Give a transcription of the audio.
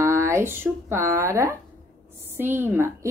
Baixo para cima.